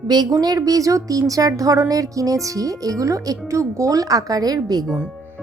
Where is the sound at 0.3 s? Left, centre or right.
Right.